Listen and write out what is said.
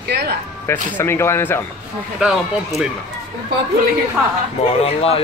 Kyllä. Testissä minkälainen se on? Täällä on Pomppulinna. Pomppulinna. Monalla.